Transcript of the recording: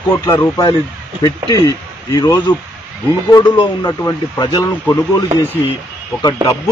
కోట్ల రూపాయలు పెట్టి ఈరోజు మునుగోడులో ఉన్నటువంటి ప్రజలను కొనుగోలు చేసి ఒక డబ్బు.